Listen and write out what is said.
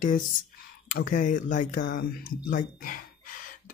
This, okay, like.